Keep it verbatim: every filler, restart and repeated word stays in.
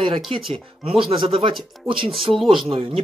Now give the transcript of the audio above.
Ракете можно задавать очень сложную,